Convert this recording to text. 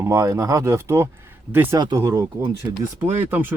Має. Нагадую, авто 10-го року. Вон ще дисплей там щось.